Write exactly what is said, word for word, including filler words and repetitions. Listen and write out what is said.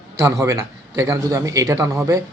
টান হবে না। তো এখানে যদি আমি এটা টান হবে।